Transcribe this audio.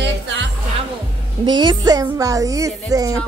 Dicen, va, dicen.